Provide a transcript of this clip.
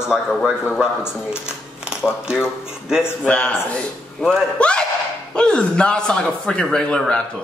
Like a regular rapper to me. Fuck you. This man said, what? What? What does this not sound like a freaking regular rapper?